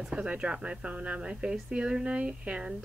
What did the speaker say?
It's because I dropped my phone on my face the other night and